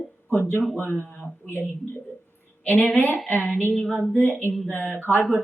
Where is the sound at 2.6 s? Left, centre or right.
Left.